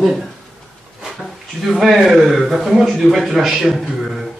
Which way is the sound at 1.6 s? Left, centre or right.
Centre.